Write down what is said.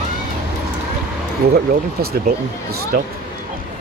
We'll got road and press the button to stop.